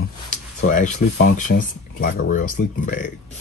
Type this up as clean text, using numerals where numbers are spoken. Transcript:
So it actually functions like a real sleeping bag.